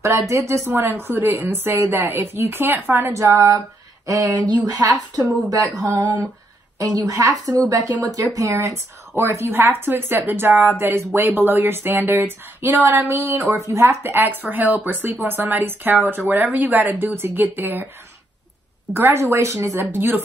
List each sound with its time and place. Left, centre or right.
0.3 s speech: right
0.7 s speech: right
3.1 s a sound: right
5.8 s a woman's voice: right
7.7 s a woman's voice: right
8.4 s speech: right
13.1 s speech: right
18.9 s speech: right
19.8 s speech: right